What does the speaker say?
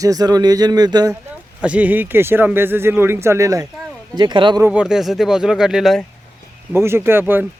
सर्व नियोजन मिळतं. अशी ही केशर आंब्याचं जे लोडिंग चाललेलं आहे, जे खराब रोप वाटते असं ते बाजूला काढलेलं आहे, बघू शकतो आपण.